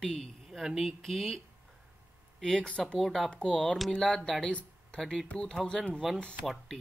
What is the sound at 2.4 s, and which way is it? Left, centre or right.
Speech, centre.